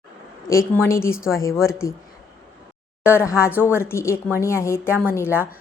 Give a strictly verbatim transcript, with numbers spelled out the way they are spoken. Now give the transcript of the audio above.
एक मणी दिसतो आहे वरती. तर हा जो वरती एक मणी आहे त्या मणीला.